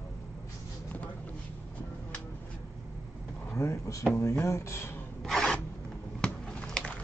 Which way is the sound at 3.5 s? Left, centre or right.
Left.